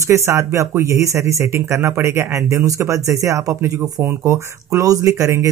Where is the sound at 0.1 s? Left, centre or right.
Right.